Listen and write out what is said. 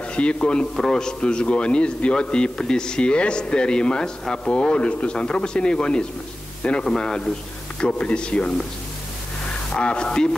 Καθήκον προς τους γονείς, διότι οι πλησιέστεροι μας από όλους τους ανθρώπους είναι οι γονείς μας. Δεν έχουμε άλλους πιο πλησίον μας. Αυτοί